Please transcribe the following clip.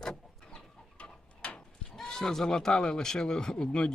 Все залатали, лишили одну.